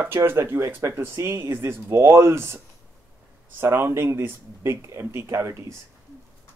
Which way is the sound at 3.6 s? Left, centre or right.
Right.